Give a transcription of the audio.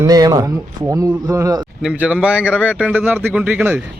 Phone. നിമിച്ചേട്ടൻ ഭയങ്കര വേട്ടയുണ്ട് നടത്തിക്കൊണ്ടിരിക്കണത്.